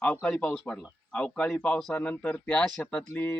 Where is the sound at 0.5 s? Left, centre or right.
Centre.